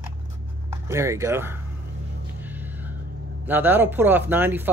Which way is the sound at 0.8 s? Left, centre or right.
Centre.